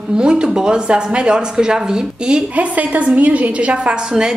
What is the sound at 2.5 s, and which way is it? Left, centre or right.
A woman's voice, right.